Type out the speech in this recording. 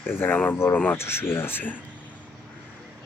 এখানে আমার বড় মাটা শুয়ে আছে।